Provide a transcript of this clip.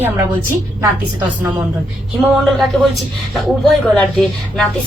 আমরা বলছি নাতিশীতোষ্ণ মণ্ডল। হিমমণ্ডল কাকে বলছি না, উভয় গোলার্ধে।